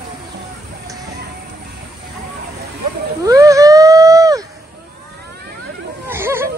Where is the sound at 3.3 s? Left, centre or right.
Centre.